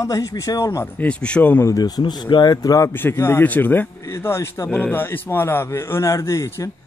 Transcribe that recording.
Anda hiçbir şey olmadı. Hiçbir şey olmadı diyorsunuz. Gayet rahat bir şekilde Yani, geçirdi. Da işte bunu da İsmail abi önerdiği için.